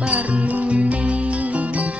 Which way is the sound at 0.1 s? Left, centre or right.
Right.